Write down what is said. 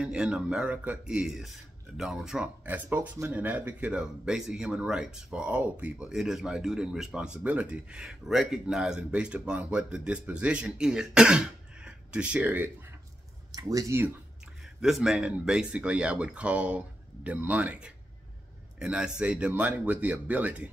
In America is Donald Trump. As spokesman and advocate of basic human rights for all people, it is my duty and responsibility, recognizing based upon what the disposition is, to share it with you. This man, basically, I would call demonic. And I say demonic with the ability.